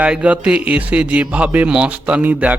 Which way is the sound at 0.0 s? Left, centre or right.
Centre.